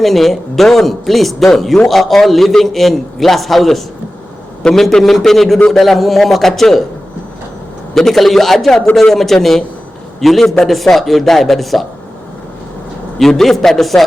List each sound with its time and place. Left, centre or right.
0.0 s a man's voice: centre
7.9 s a man's voice: centre
13.1 s a man's voice: centre